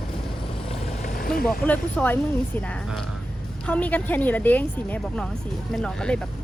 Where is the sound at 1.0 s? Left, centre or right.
Left.